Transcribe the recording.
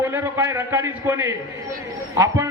Bolero काई रकाडीच कोनी। आपण।